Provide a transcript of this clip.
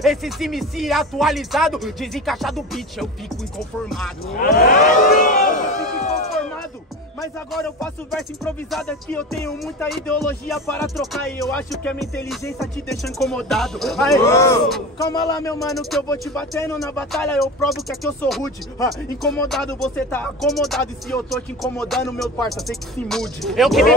Esses MC atualizado, desencaixado beat, eu fico inconformado. Eu fico inconformado, mas agora eu faço verso improvisado aqui. Eu tenho muita ideologia para trocar e eu acho que a minha inteligência te deixa incomodado. Aê, calma lá, meu mano, que eu vou te batendo na batalha. Eu provo que aqui eu sou rude. Incomodado, você tá acomodado. E se eu tô te incomodando, meu parça, sei que se mude. Eu que me